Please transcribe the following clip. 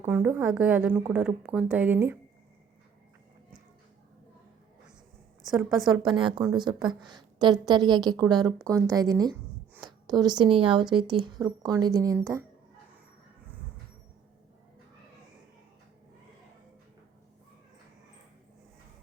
ಹಾಗೆ ಅದನ್ನು ಕೂಡ ರುಬ್ಕೊತಾ ಇದ್ದೀನಿ. ಸ್ವಲ್ಪ ಸ್ವಲ್ಪನೇ ಹಾಕ್ಕೊಂಡು ಸ್ವಲ್ಪ ತರ್ತರಿಯಾಗಿ ಕೂಡ ರುಬ್ಕೊತಾ ಇದ್ದೀನಿ. ತೋರಿಸ್ತೀನಿ ಯಾವ ರೀತಿ ರುಬ್ಕೊಂಡಿದ್ದೀನಿ ಅಂತ.